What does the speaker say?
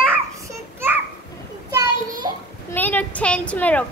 మీరు చేంజ్ మీరు.